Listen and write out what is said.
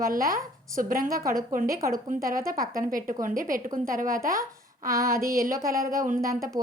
వల్ల శుభ్రంగా కడుక్కోండి. కడుక్కున్న తర్వాత పక్కన పెట్టుకోండి. పెట్టుకున్న తర్వాత అది ఎల్లో కలర్గా ఉన్నదంతా.